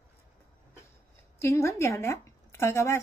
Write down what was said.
กินคนเดียวแหล้ว ข้อยก็ว่า